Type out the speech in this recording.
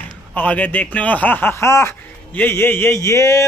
आगे देखते हैं, हा हा हा, ये।